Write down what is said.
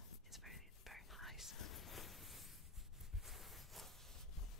It's very, very high sound.